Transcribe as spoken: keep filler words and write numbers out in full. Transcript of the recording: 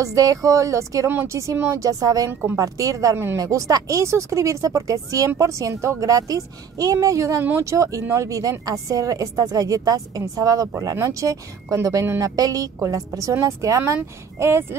Los dejo, los quiero muchísimo, ya saben, compartir, darme un me gusta y suscribirse porque es cien por ciento gratis y me ayudan mucho. Y no olviden hacer estas galletas en sábado por la noche cuando ven una peli con las personas que aman. Es